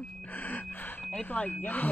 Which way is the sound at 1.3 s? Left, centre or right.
Left.